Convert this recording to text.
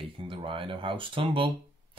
Making the Rhino House tumble.